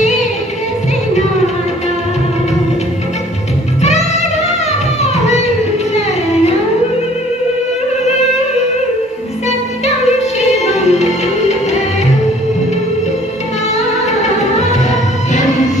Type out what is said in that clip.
एक से नाता। राधा मोहन शरणं सत्यं शिवं सुन्दरम्।